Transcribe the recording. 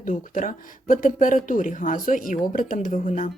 Редуктора, по температурі газу і обертам двигуна.